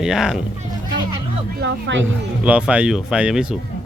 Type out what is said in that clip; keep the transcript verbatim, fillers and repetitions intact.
ย่าง รอไฟอยู่ รอไฟอยู่ไฟยังไม่สุก